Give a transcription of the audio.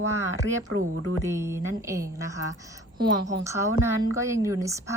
ว่าเรียบหรูดูดีนั่นเองนะคะ ห่วงของเขานั้นก็ยังอยู่ในสภาพ